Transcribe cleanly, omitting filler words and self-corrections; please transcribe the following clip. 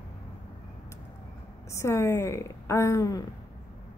So,